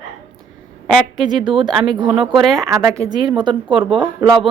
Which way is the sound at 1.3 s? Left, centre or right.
Centre.